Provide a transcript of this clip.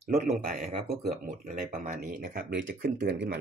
ลดลงไปนะครับ ก็เกือบหมดอะไรประมาณนี้นะครับหรือจะขึ้นเตือนขึ้นมา